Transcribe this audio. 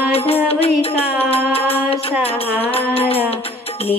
का सहारा।